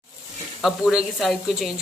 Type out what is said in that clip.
अब पूरे की साइड को चेंज।